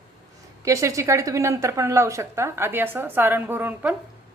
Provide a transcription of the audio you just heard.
केशरची काडी तुम्ही नंतर पण लावू शकता, आधी असं सारण भरून पण.